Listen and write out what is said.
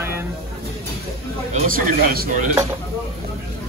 It looks like you're about to snort it.